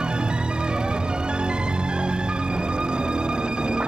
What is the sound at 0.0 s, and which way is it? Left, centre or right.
Music, right.